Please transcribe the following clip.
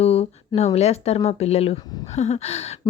నవ్వులేస్తారు మా పిల్లలు.